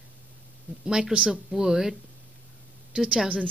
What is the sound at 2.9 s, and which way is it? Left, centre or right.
Speech, centre.